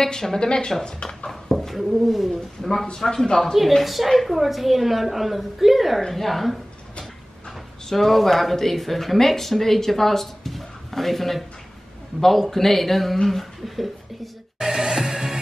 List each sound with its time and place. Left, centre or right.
0.0 s speech: centre
1.7 s speech: centre
7.9 s speech: centre
14.6 s music: centre